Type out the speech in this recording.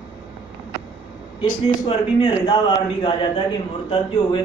इसलिए इसको अरबी में रिदा वार भी कहा जाता है कि मुर्तद जो हुए।